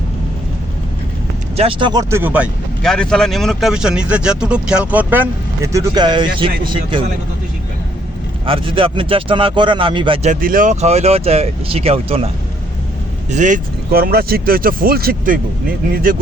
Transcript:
চেষ্টা করতে হবে ভাই, গাড়ি চালান এমন একটা বিষয়, নিজে যতটুকু খেয়াল করবেন এতটুকু শিখতে হবে। আর যদি আপনি চেষ্টা না করেন, আমি বাজ্যা দিলেও খাওয়াইলেও শিখা হইতো না। যে কর্মটা শিখতে হইছে ফুল শিখতে হইব নিজে।